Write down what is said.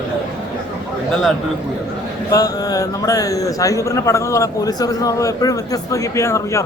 നല്ല അടിപൊളി മൂവിയാണ്. ഇപ്പൊ നമ്മുടെ ഷാഹിദ് കപൂറിന്റെ പടങ്ങൾ എന്ന് പറഞ്ഞാൽ പോലീസ് സർവീസ് നമ്മൾ എപ്പോഴും വ്യത്യസ്തത കീപ്പ് ചെയ്യാൻ ശ്രമിക്കാറുണ്ട്.